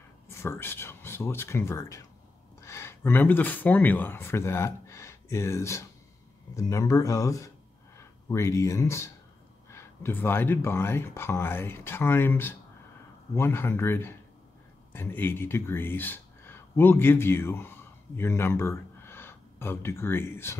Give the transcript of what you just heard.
first. So let's convert. Remember, the formula for that is the number of radians divided by pi times 180 degrees will give you your number of degrees.